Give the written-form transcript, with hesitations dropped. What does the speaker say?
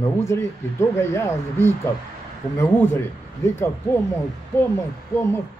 Ме удри и тога јас викав, ко ме удри, викав: „Помош, помош, помош.“